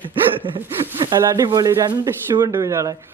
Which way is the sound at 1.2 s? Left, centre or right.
Right.